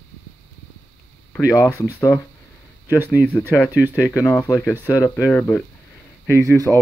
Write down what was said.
Pretty awesome stuff. Just needs the tattoos taken off like I said up there, but Jesus.